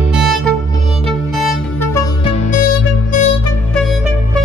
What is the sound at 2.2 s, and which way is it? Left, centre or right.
Music, centre.